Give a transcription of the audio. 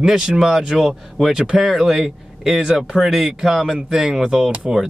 Ignition module, which apparently is a pretty common thing with old Fords.